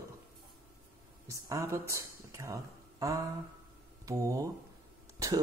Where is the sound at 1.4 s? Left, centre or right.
Centre.